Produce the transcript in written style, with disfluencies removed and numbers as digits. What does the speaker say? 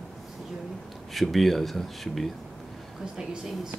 Surgery? Should be, this one should be. Because like you say, he's